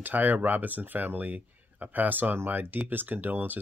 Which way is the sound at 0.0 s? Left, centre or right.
Right.